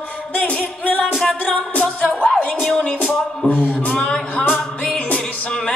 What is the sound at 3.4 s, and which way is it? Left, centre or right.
Music, left.